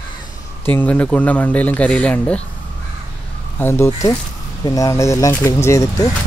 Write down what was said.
തിങ്കിന്റെ കുണ്ട മണ്ടയിലും കരിയിലുണ്ട്, അതും തൂത്ത് പിന്നെ ഇതെല്ലാം ക്ലീൻ ചെയ്തിട്ട്.